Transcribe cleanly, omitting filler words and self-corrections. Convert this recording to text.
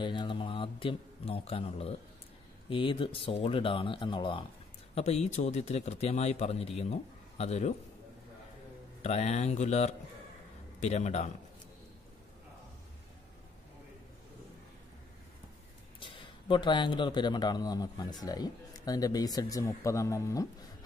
കഴിഞ്ഞാൽ നമ്മൾ ആദ്യം നോക്കാനുള്ളത് ഏത് സോളിഡാണ് എന്നുള്ളതാണ്. അപ്പോൾ ഈ ചോദ്യത്തിൽ കൃത്യമായി പറഞ്ഞിരിക്കുന്നു അതൊരു ട്രയാങ്കുലർ പിരമിഡാണ്. അപ്പോൾ ട്രയാങ്കുലർ പിരമിഡാണെന്ന് നമുക്ക് മനസ്സിലായി. അതിന്റെ base edge 30 mm.